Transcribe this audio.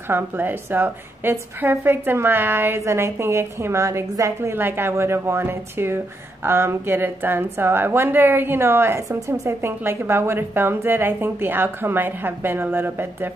Accomplished. So it's perfect in my eyes, and I think it came out exactly like I would have wanted to get it done. So I wonder, you know, sometimes I think like if I would have filmed it, I think the outcome might have been a little bit different.